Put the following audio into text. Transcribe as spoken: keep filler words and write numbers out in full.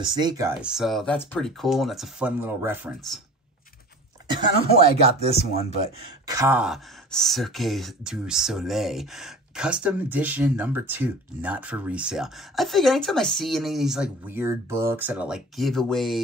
Snake Eyes. So that's pretty cool, and that's a fun little reference. I don't know why I got this one, but Ka Cirque du Soleil. Custom edition number two, not for resale. I figured anytime I see any of these like weird books that are like giveaways,